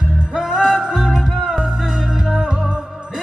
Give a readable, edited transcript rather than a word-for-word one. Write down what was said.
거꾸로 거슬러.